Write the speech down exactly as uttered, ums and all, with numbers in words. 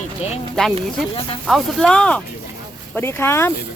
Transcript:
จานยี่สิบเอาสุดล่อ สวัสดีครับ